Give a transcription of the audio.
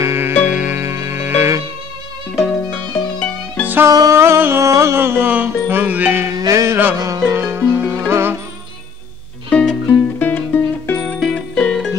ဆောင်းစေရာ။